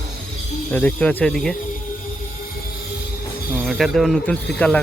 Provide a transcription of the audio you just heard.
তো দেখতে পাচ্ছ এদিকে, এটাতেও নতুন স্পিকার।